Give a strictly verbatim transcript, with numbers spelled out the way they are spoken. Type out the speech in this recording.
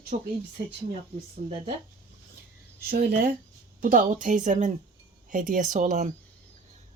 Çok iyi bir seçim yapmışsın dedi. Şöyle, bu da o teyzemin hediyesi olan.